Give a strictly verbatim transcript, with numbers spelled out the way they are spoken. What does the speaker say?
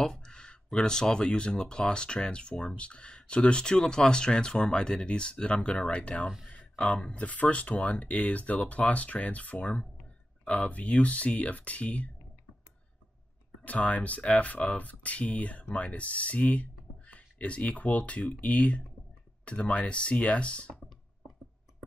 We're going to solve it using Laplace transforms. So there's two Laplace transform identities that I'm going to write down. Um, the first one is the Laplace transform of U C of t times f of t minus c is equal to e to the minus C S.